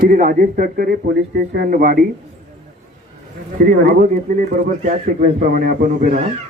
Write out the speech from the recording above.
Shri Rajesh Tatkare, police station Wadi. Shri हरिव घेतलेले बरोबर त्याच सिक्वेन्स प्रमाणे आपण उभे राहा.